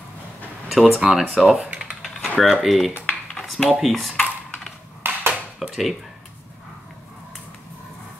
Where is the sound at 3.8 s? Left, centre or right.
Centre.